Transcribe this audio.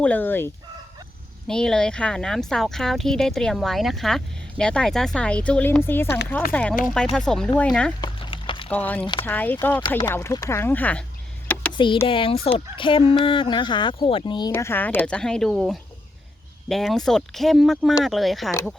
เลย นี่เลยค่ะ น้ำซาวข้าวที่ได้เตรียมไว้นะคะ เดี๋ยวต่ายจะใส่จุลินทรีย์สังเคราะห์แสงลงไปผสมด้วยนะ ก่อนใช้ก็เขย่าทุกครั้งค่ะ สีแดงสดเข้มมากนะคะ ขวดนี้นะคะ เดี๋ยวจะให้ดู แดงสดเข้มมากๆเลยค่ะทุก